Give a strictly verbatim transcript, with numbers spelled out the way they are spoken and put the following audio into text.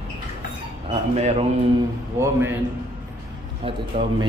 Uh, merong woman at ito men.